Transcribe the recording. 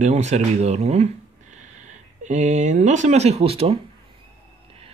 De un servidor, ¿no? No se me hace justo.